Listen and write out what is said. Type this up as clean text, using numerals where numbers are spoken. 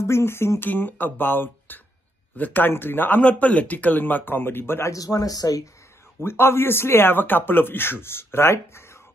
Been thinking about the country. Now, I'm not political in my comedy, but I just want to say we obviously have a couple of issues, right?